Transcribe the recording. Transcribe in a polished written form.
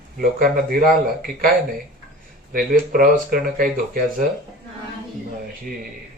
लोकांना धीर आला की काय नाही, रेल्वेत प्रवास करणं काही धोक्याचं नाही.